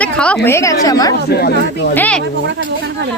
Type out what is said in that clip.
খাওয়া হয়ে গেছে আমার। হ্যাঁ।